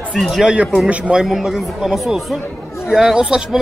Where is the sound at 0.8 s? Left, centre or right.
Right.